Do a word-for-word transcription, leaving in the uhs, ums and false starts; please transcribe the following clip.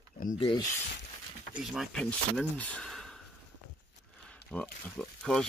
And this is my penstemons. Well, I've got Cosmo.